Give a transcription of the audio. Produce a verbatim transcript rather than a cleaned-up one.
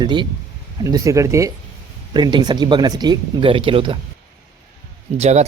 ती आणि दुसरीकडे ते प्रिंटिंगसाठी बघण्यासाठी घर केलं होतं. जगात.